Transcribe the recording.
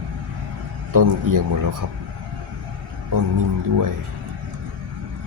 ต้นเอียงหมดแล้วครับ ต้นนิ่มด้วย